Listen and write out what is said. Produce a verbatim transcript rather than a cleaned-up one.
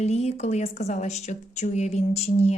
Коли я сказала, що чує він чи ні.